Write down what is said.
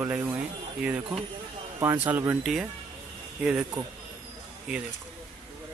लगे हुए हैं। ये देखो 5 साल वारंटी है। ये देखो, ये देखो।